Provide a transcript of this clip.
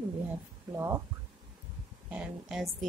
We have clock, and as the